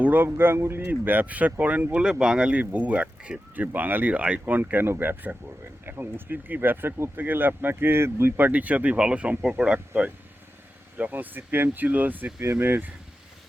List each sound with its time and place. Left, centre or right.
0.0 s speech: right
2.0 s speech: centre
2.6 s speech: right
3.5 s speech: right
4.6 s speech: right
8.4 s speech: right
9.4 s speech: centre
9.7 s speech: right